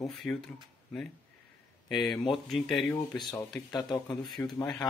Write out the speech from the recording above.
Com filtro, né? Moto de interior, pessoal, tem que estar trocando o filtro mais rápido.